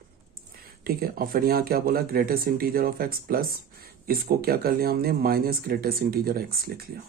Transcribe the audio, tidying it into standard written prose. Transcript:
ठीक है। और फिर यहाँ क्या बोला, greatest integer of x plus, इसको क्या कर लिया हमने, minus greatest integer x लिख लिया।